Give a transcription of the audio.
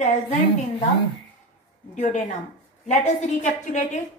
Present in the duodenum. Let us recapitulate it.